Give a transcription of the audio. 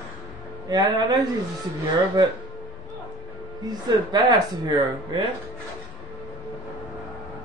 Yeah, I know he's a superhero, but he's the badass superhero, yeah?